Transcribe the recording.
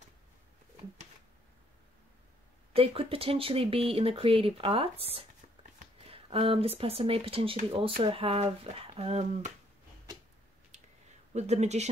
They could potentially be in the creative arts. This person may potentially also have, with the Magician,